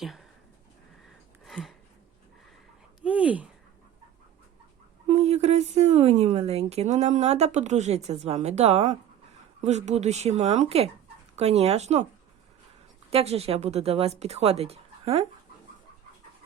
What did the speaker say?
Ей, мої красуні маленькі, ну нам треба подружитися з вами, да. Ви ж будущі мамки, звісно. Як же ж я буду до вас підходити, а?